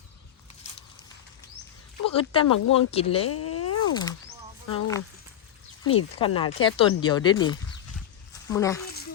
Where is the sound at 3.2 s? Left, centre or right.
Left.